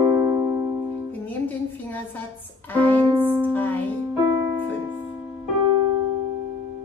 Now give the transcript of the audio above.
Wir nehmen den Fingersatz 1, 3, 5.